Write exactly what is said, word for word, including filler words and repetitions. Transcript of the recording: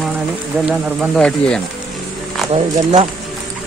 ആണെങ്കിലും ഇതെല്ലാം നിർബന്ധമായിട്ട് ചെയ്യണം. അപ്പോൾ ഇതെല്ലാം.